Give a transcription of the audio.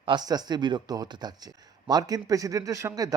আস্তে আস্তে বিরক্ত হতে থাকছে। মার্কিন প্রেসিডেন্টের সঙ্গে।